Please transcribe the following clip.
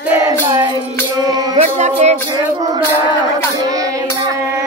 बैठ जा के।